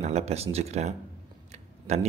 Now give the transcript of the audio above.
நல்லா பிசைஞ்சுக்கிறேன். தண்ணி.